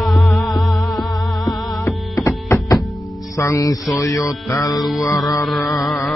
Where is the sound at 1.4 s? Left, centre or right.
Left.